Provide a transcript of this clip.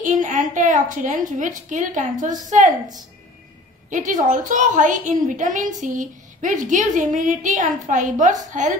In antioxidants which kill cancer cells. It is also high in vitamin C, which gives immunity, and fibers help.